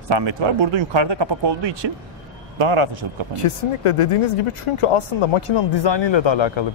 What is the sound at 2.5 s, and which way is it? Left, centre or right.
Speech, right.